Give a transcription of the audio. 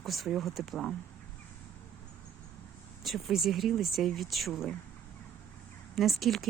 Свого тепла, щоб ви зігрілися і відчули, наскільки.